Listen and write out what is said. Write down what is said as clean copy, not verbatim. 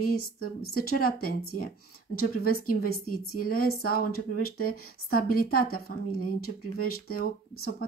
Se cere atenție în ce privesc investițiile sau în ce privește stabilitatea familiei, în ce privește sau poate.